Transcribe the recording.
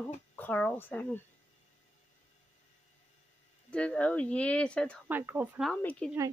The whole Carl thing. Oh yes, I told my girlfriend I'll make you drink.